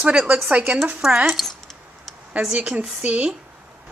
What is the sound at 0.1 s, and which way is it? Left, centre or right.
Speech, centre.